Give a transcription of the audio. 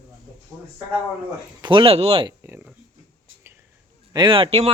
ફૂલ ચડાવવાનું હોય. ફૂલ જ હોય. અહીંયા.